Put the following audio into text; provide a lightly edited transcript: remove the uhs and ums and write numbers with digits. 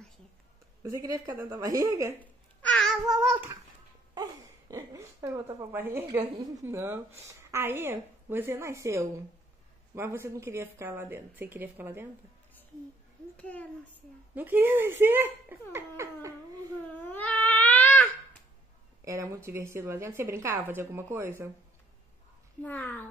Você queria ficar dentro da barriga? Ah, vou voltar. Vai voltar pra barriga? Não. Aí, você nasceu. Mas você não queria ficar lá dentro. Você queria ficar lá dentro? Sim, não queria nascer. Não queria nascer? Era muito divertido lá dentro. Você brincava de alguma coisa? Não.